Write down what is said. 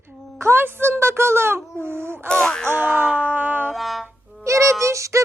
Kaysın bakalım. Aa, yere düştü.